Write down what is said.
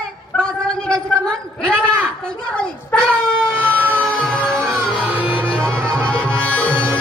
बाजारात निघायचं का मग? निघा ना. चल की हरी. चला.